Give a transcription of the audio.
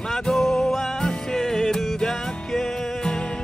惑わせるだけ。